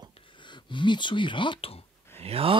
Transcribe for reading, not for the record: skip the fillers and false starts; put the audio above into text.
Mitsuhirato? Ja.